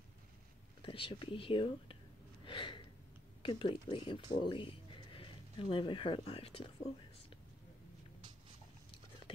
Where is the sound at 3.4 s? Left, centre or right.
Left.